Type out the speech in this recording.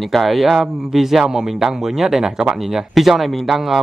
Những cái video mà mình đăng mới nhất đây này, các bạn nhìn nha. Video này mình đăng.